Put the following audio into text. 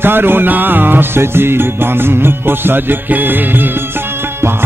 करुणा से जीवन को सज के।